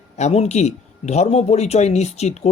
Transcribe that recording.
এমনকি ধর্ম পরিচয় নিশ্চিত।